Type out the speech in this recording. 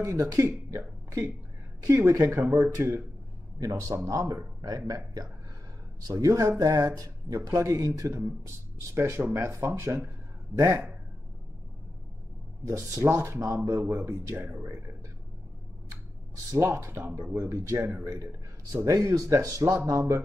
In the key, yeah, key we can convert to, some number, right? Yeah. So you have that, you plug it into the special math function, then the slot number will be generated. Slot number will be generated. So they use that slot number.